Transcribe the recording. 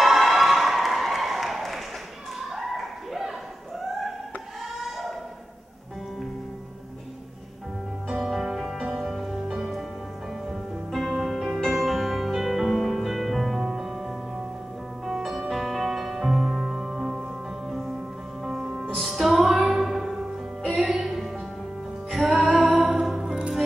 The storm is coming.